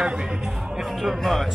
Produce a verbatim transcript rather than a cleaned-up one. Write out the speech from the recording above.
Heavy. It's too much.